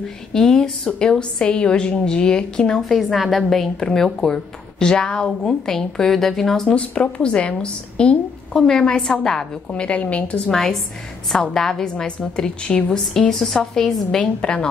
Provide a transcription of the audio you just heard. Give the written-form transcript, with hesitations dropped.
E isso eu sei hoje em dia que não fez nada bem pro meu corpo. Já há algum tempo, eu e o Davi, nós nos propusemos em comer mais saudável, comer alimentos mais saudáveis, mais nutritivos, e isso só fez bem pra nós.